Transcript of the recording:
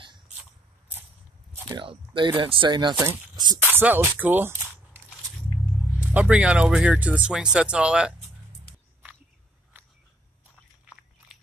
You know, they didn't say nothing. So that was cool. I'll bring you on over here to the swing sets and all that.